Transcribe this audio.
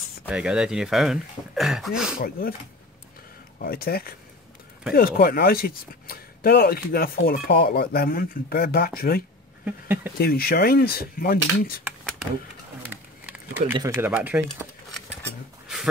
There you go, there's your new phone. Yeah, it's quite good. High tech. Feels quite nice. It's don't look like you're going to fall apart like them ones. Bare battery. It even shines. Mine didn't. Oh. Look at the difference with the battery.